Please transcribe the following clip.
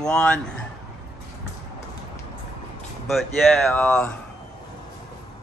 One. But yeah,